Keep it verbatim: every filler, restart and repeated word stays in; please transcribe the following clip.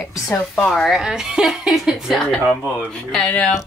So far. Very humble of you. I know.